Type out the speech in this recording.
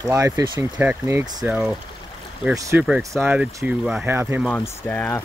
Fly fishing techniques. So we're super excited to have him on staff.